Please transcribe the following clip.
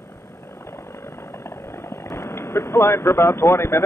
Been flying for about 20 minutes.